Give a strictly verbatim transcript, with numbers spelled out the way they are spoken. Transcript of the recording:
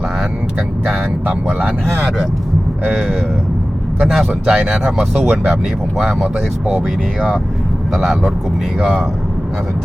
ล้านกลางๆ ต่ำกว่าล้านห้าด้วย เออ ก็น่าสนใจนะ ถ้ามาสู้กันแบบนี้ผมว่า Motor Expo ปีนี้ก็ตลาดรถกลุ่มนี้ก็น่าสนใจ